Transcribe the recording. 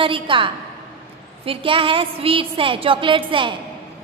का। फिर क्या है? स्वीट्स हैं, चॉकलेट्स हैं।